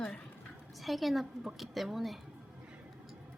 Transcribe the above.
3개나 뽑았기 때문에.